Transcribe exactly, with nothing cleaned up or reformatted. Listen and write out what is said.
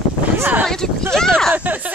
Yeah. Yeah.